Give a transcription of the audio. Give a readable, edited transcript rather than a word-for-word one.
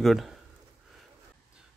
Good.